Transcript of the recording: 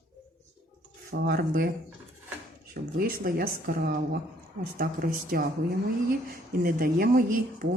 фарби, щоб вийшло яскраво. Ось так розтягуємо її і не даємо їй.